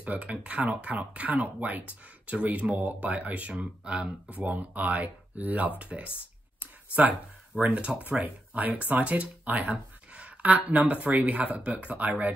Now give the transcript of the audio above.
Book and cannot, cannot, cannot wait to read more by Ocean Vuong. I loved this. So we're in the top three. Are you excited? I am. At number three, we have a book that I read.